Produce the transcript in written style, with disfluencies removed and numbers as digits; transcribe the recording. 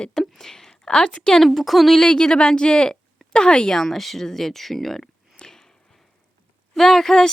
Ettim. Artık yani bu konuyla ilgili bence daha iyi anlaşırız diye düşünüyorum. Ve arkadaşlar.